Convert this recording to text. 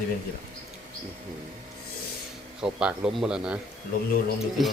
สิเป็นสิล่ะ เข้าปากล้มหมดแล้วนะ ล้มอยู่ล้มอยู่